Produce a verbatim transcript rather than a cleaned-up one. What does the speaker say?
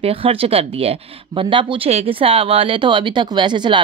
पे खर्च कर दिया है। बंदा पूछे कि वाले तो अभी तक वैसे चला।